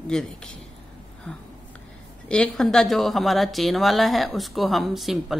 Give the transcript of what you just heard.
ये देखिए, हाँ, एक फंदा जो हमारा चेन वाला है उसको हम सिंपल।